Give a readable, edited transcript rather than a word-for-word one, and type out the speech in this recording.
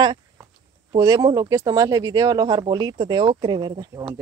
Podemos lo que es tomarle video a los arbolitos de ocre, ¿verdad?